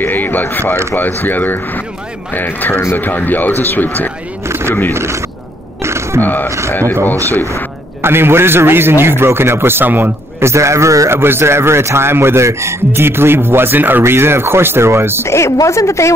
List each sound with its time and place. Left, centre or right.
0.0 s a sound: left
0.9 s speech: left
4.5 s vehicle: right
4.9 s a man's voice: right
5.8 s a sound: right
6.2 s speech: left
8.0 s a man's voice: right
10.4 s a man's voice: right
15.2 s speech: left